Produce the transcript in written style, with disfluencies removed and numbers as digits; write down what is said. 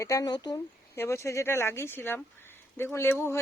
এটা নতুন, এবছর যেটা লাগিয়েছিলাম, দেখুন লেবু।